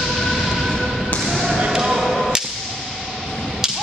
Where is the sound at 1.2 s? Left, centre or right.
Centre.